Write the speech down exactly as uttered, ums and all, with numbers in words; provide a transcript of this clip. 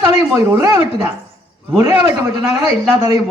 தலையும் போயிடும். ஒரே வெட்டு தான். ஒரே வெட்டு வெட்டுனாங்கன்னா எல்லா தலையும்.